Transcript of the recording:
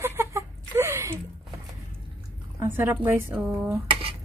Ang sarap, guys, oh.